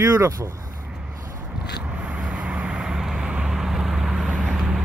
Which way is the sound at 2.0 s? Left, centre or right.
Right.